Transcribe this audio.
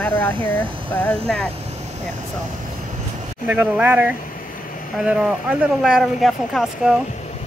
Ladder out here, but other than that, yeah, so there go the ladder. Our little ladder we got from Costco.